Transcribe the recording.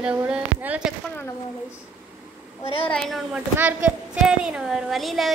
இதில் கூட நல்லா செக் பண்ணலாம் நம்ம கைஸ். ஒரே ஒரு அயன் மட்டும்தான் இருக்குது. சரி, நம்ம வேறு வழியில்.